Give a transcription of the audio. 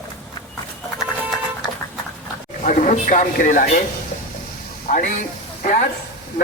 अद्भुत काम केलेलं आहे आणि त्याच.